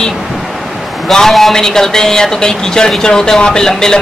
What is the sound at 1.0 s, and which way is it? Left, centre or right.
Speech, centre.